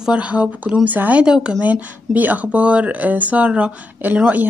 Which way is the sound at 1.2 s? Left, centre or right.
Centre.